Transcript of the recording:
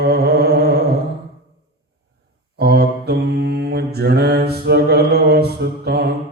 آتم جنے سگل وستاں۔